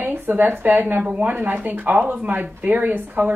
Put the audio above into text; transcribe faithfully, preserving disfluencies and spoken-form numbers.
Okay, so that's bag number one, and I think all of my various color